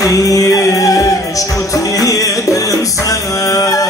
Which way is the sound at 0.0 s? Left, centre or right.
Left.